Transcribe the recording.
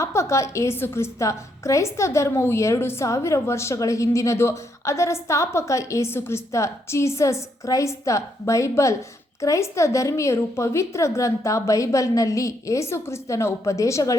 ಸ್ಥಾಪಕ ಯೇಸು ಕ್ರಿಸ್ತ. ಕ್ರೈಸ್ತ ಧರ್ಮವು 2000 ವರ್ಷಗಳ ಹಿಂದಿನದು. ಅದರ ಸ್ಥಾಪಕ ಯೇಸು ಕ್ರಿಸ್ತ, ಜೀಸಸ್ ಕ್ರೈಸ್ತ, ಬೈಬಲ್. ಕ್ರೈಸ್ತ ಧರ್ಮೀಯರು ಪವಿತ್ರ ಗ್ರಂಥ ಬೈಬಲ್ನಲ್ಲಿ ಯೇಸು ಕ್ರಿಸ್ತನ ಉಪದೇಶಗಳು.